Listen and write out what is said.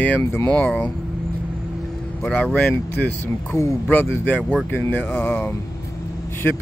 a.m. tomorrow. But I ran into some cool brothers that work in the shipping.